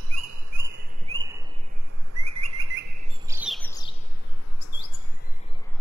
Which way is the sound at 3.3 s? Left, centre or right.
Centre.